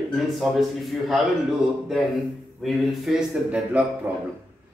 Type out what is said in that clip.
It means obviously if you have a loop, then we will face the deadlock problem.